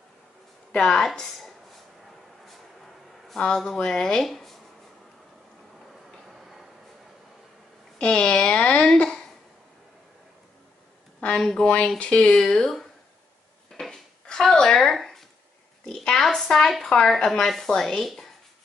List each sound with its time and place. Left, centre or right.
0.7 s a woman's voice: centre
3.3 s a woman's voice: centre
6.1 s tick-tock: centre
8.0 s speech: left
11.3 s a woman's voice: centre
11.6 s a woman's voice: left
13.7 s a sound: centre
14.7 s a woman's voice: centre